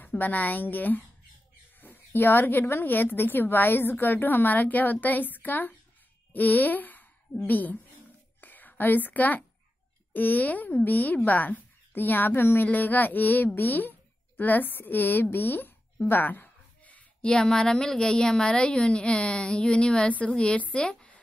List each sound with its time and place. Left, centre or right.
0.0 s a woman's voice: left
8.4 s a sound: left
10.1 s a woman's voice: left
17.2 s a woman's voice: centre